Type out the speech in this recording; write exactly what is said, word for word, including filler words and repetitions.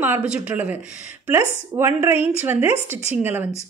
மார்பு சுற்றளவு ப்ளஸ் ஒன்றரை இன்ச் வந்து ஸ்டிச்சிங் அலவன்ஸ்.